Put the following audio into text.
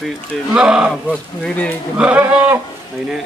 Cross breed ചെയ്യിക്കുന്നത്. അതിനെ.